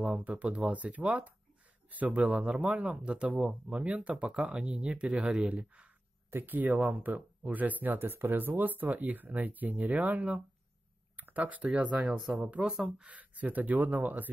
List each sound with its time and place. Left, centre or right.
0.0 s speech: right
6.3 s speech: right
12.0 s speech: centre
12.4 s speech: right
12.6 s speech: centre
13.0 s speech: right